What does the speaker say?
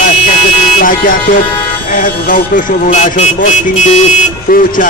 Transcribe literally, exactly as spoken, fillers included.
Kezdetét látjátok, ehhez az autós vonulás az most indul, furcsán.